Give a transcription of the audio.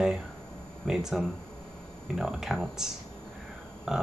Made some, accounts.